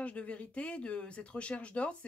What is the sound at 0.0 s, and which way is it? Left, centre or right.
Speech, left.